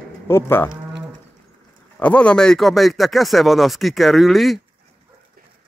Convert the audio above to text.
Hoppá! Van amelyiknek esze van, az kikerüli.